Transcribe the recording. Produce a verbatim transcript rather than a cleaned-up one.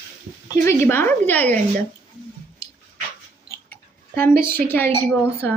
Kivi gibi ama güzel göründü. Pembe şeker gibi olsa.